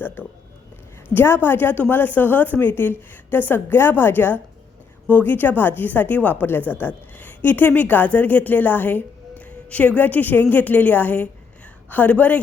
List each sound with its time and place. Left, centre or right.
0.0 s a woman's voice: centre